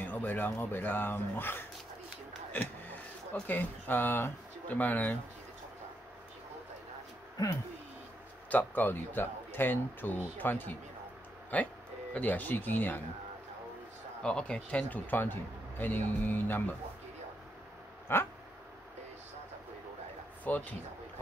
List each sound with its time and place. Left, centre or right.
0.0 s speech: left
2.5 s a sound: left
3.4 s speech: left
8.5 s speech: left
14.2 s speech: centre
18.1 s a sound: left
20.5 s speech: left